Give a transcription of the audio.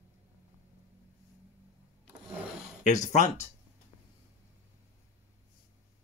Here's the front.